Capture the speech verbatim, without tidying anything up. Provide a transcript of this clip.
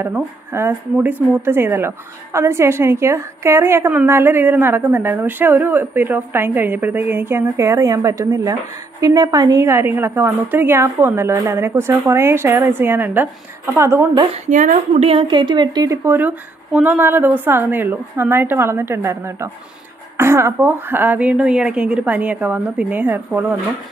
മുടി സ്മൂത്ത് ചെയ്തല്ലോ. അതിനുശേഷം എനിക്ക് കെയർ ചെയ്യാനൊക്കെ നല്ല രീതിയിൽ നടക്കുന്നുണ്ടായിരുന്നു. പക്ഷേ ഒരു period of time കഴിഞ്ഞപ്പോഴത്തേക്ക് എനിക്ക് അങ്ങ് കെയർ ചെയ്യാൻ പറ്റുന്നില്ല. പിന്നെ പനി കാര്യങ്ങളൊക്കെ വന്നു, ഒത്തിരി ഗ്യാപ്പ് വന്നല്ലോ അല്ലേ. അതിനെക്കുറിച്ചൊക്കെ കുറേ ഷെയർ ചെയ്യാനുണ്ട്. അപ്പോൾ അതുകൊണ്ട് ഞാൻ മുടി അങ്ങ് കയറ്റി വെട്ടിയിട്ട് ഇപ്പോൾ ഒരു മൂന്നോ നാലോ ദിവസം ആകുന്നേ ഉള്ളൂ. നന്നായിട്ട് വളർന്നിട്ടുണ്ടായിരുന്നു കേട്ടോ. അപ്പോൾ വീണ്ടും ഈ ഇടയ്ക്ക് എനിക്കൊരു പനിയൊക്കെ വന്നു, പിന്നെ ഹെയർ ഫോൾ വന്നു.